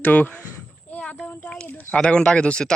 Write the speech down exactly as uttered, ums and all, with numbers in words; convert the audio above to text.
তো আধা ঘন্টা আগে। আধা ঘন্টা আগে ধরছে।